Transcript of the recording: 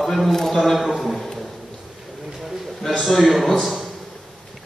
Avem următoarele propuneri. Mersoi Ionuț.